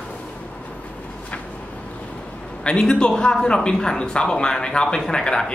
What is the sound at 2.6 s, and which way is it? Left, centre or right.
A man's voice, centre.